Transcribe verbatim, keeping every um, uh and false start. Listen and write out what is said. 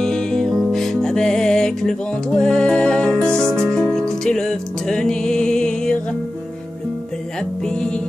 Avec le vent d'ouest, écoutez-le tenir, le plat pays.